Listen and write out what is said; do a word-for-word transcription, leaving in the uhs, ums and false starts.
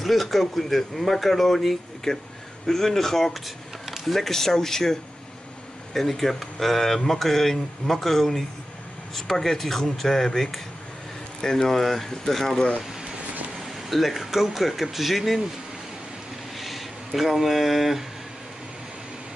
Vlugkokende macaroni. Ik heb runde gehakt, lekker sausje. En ik heb uh, macaroni, macaroni, spaghetti groente heb ik. En uh, dan gaan we lekker koken. Ik heb er zin in. We gaan uh,